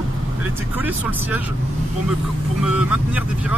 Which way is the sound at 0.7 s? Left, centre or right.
Centre.